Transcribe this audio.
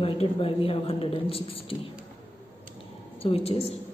Divided by we have 160, so which is